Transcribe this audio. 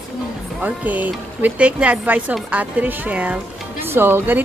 Okay. We take the advice of Ate Rochelle. So, ganito.